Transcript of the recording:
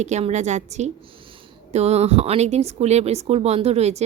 থেকে আমরা যাচ্ছি। তো অনেকদিন স্কুল বন্ধ রয়েছে।